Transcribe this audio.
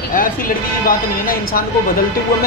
ऐसी लड़की की बात नहीं है ना, इंसान को बदलते हुए मैं।